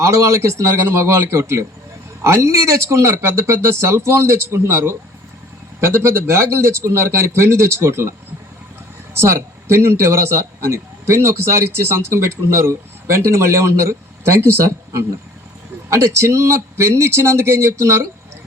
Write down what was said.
ఆడవాళ్ళకి ఇస్తున్నారు కానీ మగవాళ్ళకి ఇవ్వట్లేదు. అన్నీ తెచ్చుకుంటున్నారు, పెద్ద పెద్ద సెల్ ఫోన్లు తెచ్చుకుంటున్నారు, పెద్ద పెద్ద బ్యాగులు తెచ్చుకుంటున్నారు, కానీ పెన్ను తెచ్చుకోవట్లా. సార్ పెన్ను ఉంటే ఎవరా సార్ అని పెన్ను ఒకసారి ఇచ్చి సంతకం పెట్టుకుంటున్నారు. వెంటనే మళ్ళీ ఏమంటున్నారు, thank you sir అంటున్నారు. అంటే చిన్న పెన్ను ఇచ్చినందుకు ఏం చెప్తున్నారు?